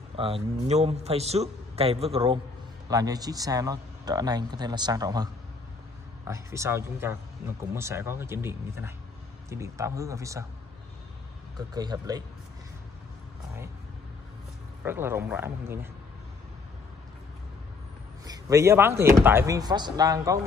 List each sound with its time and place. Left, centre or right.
0.1 s a man's voice: centre
11.5 s a man's voice: centre
14.8 s a man's voice: centre
18.2 s a man's voice: centre